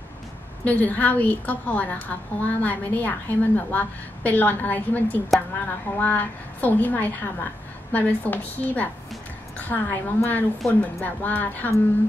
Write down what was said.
1-5 วิก็พอนะคะ เพราะว่าไมค์ไม่ได้อยากให้มันแบบว่าเป็นลอนอะไรที่มันจริงจังมากนะ เพราะว่าทรงที่ไมค์ทำอ่ะ มันเป็นทรงที่แบบ คลายมากๆทุกคนเหมือนแบบว่าทำ